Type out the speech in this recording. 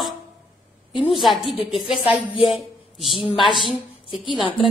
Il nous a dit de te faire ça hier. J'imagine ce qu'il est en train.